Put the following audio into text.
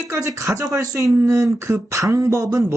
까지 가져갈 수 있는 그 방법은.